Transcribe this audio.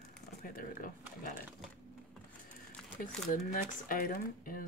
Okay, there we go. I got it. Okay, so the next item is